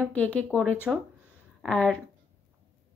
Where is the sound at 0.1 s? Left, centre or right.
Left.